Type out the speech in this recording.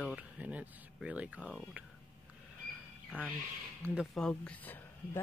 And it's really cold. The fog's back.